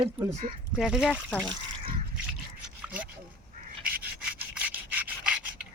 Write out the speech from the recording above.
పులుసు. ఎట చేస్తావా?